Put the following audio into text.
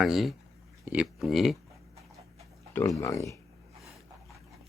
이쁜이, 똘망이.